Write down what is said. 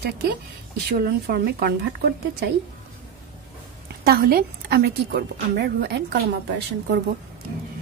এটাকে ইশোলন ফর্মে কনভার্ট করতে চাই, তাহলে আমরা কি করব? আমরা rho and column operation করব।